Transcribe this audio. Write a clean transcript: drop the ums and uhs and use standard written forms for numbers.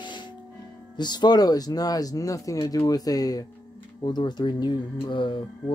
This photo has nothing to do with a World War III new.